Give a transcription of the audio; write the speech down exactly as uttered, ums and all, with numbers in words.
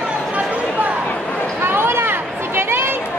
Ahora, si queréis.